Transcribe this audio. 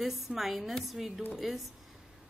This minus we do is